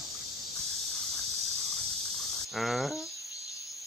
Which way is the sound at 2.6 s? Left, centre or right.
Centre.